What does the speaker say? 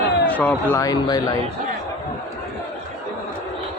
সব line by line.